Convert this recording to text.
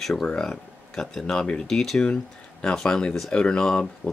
Sure, we're got the knob here to detune. Now finally this outer knob will